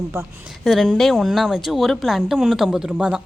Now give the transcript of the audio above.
இது ரெண்டையும் ஒன்றா வச்சு ஒரு பிளான்ட்டு 350 ரூபா தான்.